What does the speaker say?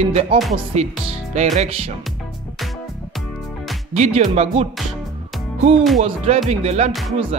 In the opposite direction. Gideon Magut, who was driving the Land Cruiser,